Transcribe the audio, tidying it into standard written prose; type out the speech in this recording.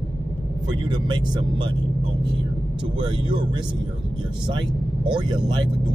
For you to make some money on here to where you're risking your sight or your life of doing.